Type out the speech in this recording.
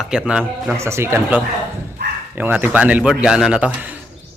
Akyat na lang, no, sa second floor. Yung ating panel board, gana na to.